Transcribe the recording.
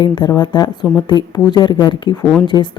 తర్వాత సుమతి పూజారి గారికి ఫోన్ చేస్తూ.